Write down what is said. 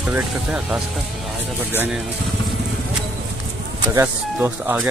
Wait करते हैं आकाश का, आएगा तो जाएंगे यहाँ से। तो गैस दोस्त आ गया।